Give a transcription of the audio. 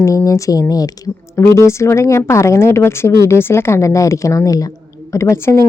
ഇനിയും ഞാൻ ചെയ്യുന്നതായിരിക്കും. വീഡിയോസിലൂടെ ഞാൻ പറയുന്ന ഒരു പക്ഷേ വീഡിയോസിലെ കണ്ടന്റ് ആയിരിക്കണമെന്നില്ല. ഒരു പക്ഷേ.